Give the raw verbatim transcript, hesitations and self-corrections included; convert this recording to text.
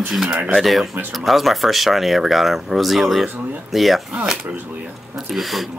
Junior I, just I do. Like Mister That was my first shiny I ever got him. Roselia. Oh, Roselia? Yeah. I like Roselia. That's a good Pokemon.